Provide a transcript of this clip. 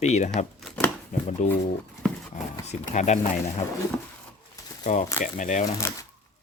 ปี้นะครับ เดี๋ยวมาดู สินค้าด้านในนะครับ ก็แกะมาแล้วนะครับ